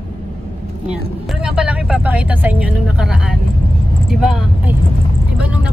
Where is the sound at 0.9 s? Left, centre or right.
Centre.